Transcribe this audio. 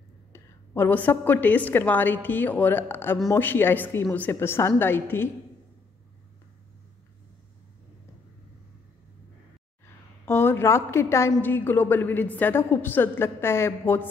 और वो सबको टेस्ट करवा रही थी और मोशी आइसक्रीम उसे पसंद आई थी। और रात के टाइम जी ग्लोबल विलेज ज़्यादा खूबसूरत लगता है, बहुत।